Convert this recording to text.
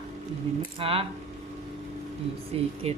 เห็นไหมคะ นี่สี่เกล็ด